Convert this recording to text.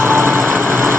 (no speech)